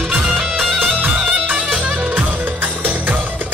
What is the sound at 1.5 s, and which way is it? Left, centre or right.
Music, right.